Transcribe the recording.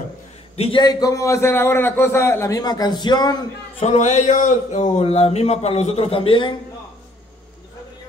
DJ, ¿cómo va a ser ahora la cosa? ¿La misma canción? ¿Solo ellos? ¿O la misma para los otros también? No.